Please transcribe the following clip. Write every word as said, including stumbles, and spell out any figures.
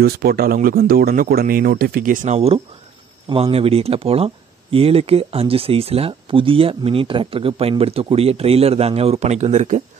Videos போட்டாலும் உங்களுக்கு வந்து உடனுக்குடனே நோட்டிஃபிகேஷனாக வரும். வாங்க வீடியோக்குள்ள போகலாம். ஏழுக்கு அஞ்சு சைஸில் புதிய மினி டிராக்டருக்கு பயன்படுத்தக்கூடிய ட்ரெய்லர் தாங்க விற்பனைக்கு வந்திருக்கு.